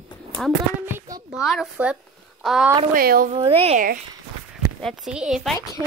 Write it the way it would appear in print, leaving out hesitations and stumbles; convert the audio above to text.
I'm gonna make a bottle flip all the way over there. Let's see if I can.